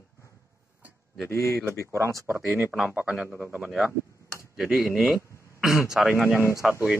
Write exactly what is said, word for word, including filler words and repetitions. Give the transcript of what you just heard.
Jadi lebih kurang seperti ini penampakannya teman-teman ya. Jadi ini saringan yang satu ini.